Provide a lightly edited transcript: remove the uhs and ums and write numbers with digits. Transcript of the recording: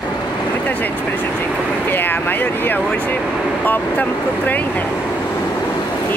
Muita gente prejudica, porque a maioria hoje opta por trem, né?